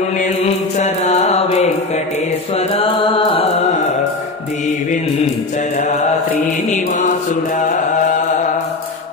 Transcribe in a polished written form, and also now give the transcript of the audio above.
కరుణించరా Venkateswara, దీవించరా శ్రీనివాసుడా.